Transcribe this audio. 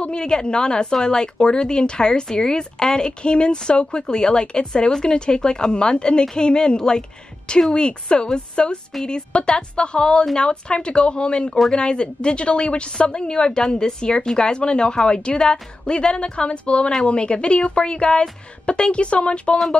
Me to get Nana, so I like ordered the entire series and it came in so quickly. Like it said it was gonna take like a month and they came in like 2 weeks, so it was so speedy. But that's the haul. Now it's time to go home and organize it digitally, which is something new I've done this year. If you guys want to know how I do that, leave that in the comments below and I will make a video for you guys. But thank you so much, Bolen.